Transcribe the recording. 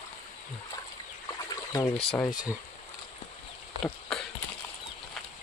Nang sai se. Tak.